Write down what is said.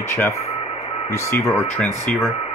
UHF receiver or transceiver.